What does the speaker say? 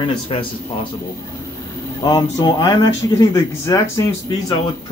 As fast as possible. So I'm actually getting the exact same speeds I would